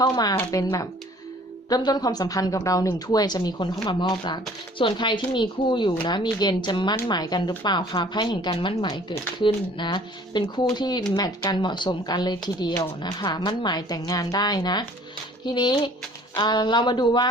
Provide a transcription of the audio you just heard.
ามาเป็นแบบ เริ่มต้นความสัมพันธ์กับเราหนึ่งถ้วยจะมีคนเข้ามามอบรัก ส่วนใครที่มีคู่อยู่นะ มีเกณฑ์จะมั่นหมายกันหรือเปล่าคะไพ่แห่งการมั่นหมายเกิดขึ้นนะ เป็นคู่ที่แมทกันเหมาะสมกันเลยทีเดียวนะคะ มั่นหมายแต่งงานได้นะ ทีนี้ เรามาดูว่า